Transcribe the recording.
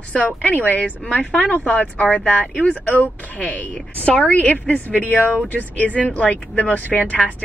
So anyways, my final thoughts are that it was okay. Sorry if this video just isn't like the most fantastic